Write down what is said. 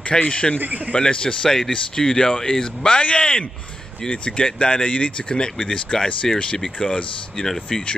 Location, but let's just say this studio is banging. You need to get down there. You need to connect with this guy seriously because, you know, the future.